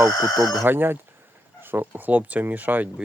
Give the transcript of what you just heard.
В куток ганять, що хлопцям мішають, бо.